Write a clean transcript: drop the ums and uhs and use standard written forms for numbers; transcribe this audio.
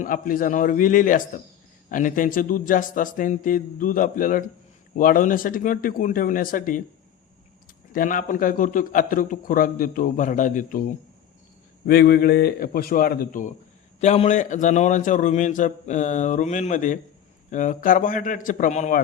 आपली जनावर विलेली असतात आणि त्यांचे दूध जास्त असते आणि ते दूध आपल्याला वाढवण्यासाठी किंवा टिकवून ठेवण्यासाठी त्यांना आपण काय करतो, अतिरिक्त खुराक देतो, भरडा देतो, वेगवेगळे पशुआहार देतो. त्यामुळे जनावरांच्या रुमेनमध्ये कार्बोहायड्रेटचे प्रमाण.